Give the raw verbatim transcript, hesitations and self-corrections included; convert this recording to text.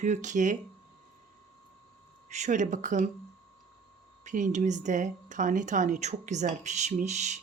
Ki şöyle bakın, pirincimiz de tane tane çok güzel pişmiş.